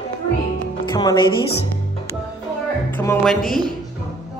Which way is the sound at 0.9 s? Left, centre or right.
Centre.